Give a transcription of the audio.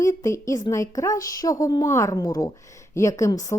Із найкращого мармуру, яким